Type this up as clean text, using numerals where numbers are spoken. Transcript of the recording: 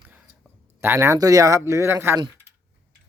ตาน้ำตัวเดียวครับหรือทั้งคัน